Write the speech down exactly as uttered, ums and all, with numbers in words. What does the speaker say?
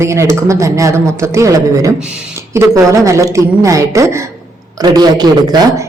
ഇങ്ങനെ എടുക്കുമ്പോൾ തന്നെ അത് മൊത്തത്തിൽ ഇളകി വരും. ഇതുപോലെ നല്ല തിന്നായിട്ട് റെഡിയാക്കി എടുക്കുക.